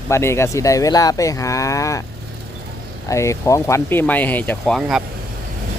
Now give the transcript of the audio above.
บัดนี้ก็สิได้เวลาไปหา ไอ้ของขวัญปีใหม่ให้เจ้าของครับ